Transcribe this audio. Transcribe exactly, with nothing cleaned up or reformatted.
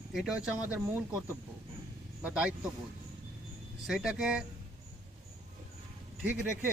এটা হচ্ছে আমাদের মূল কর্তব্য বা দায়িত্ববোধ। সেটাকে ঠিক রেখে।